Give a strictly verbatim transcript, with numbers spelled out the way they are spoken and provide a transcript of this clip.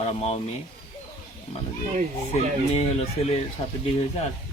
ওরা মা ও মেয়ে, মানে যে ছেলে- মেয়ে হলো ছেলের সাথে বিয়ে হয়েছে আর।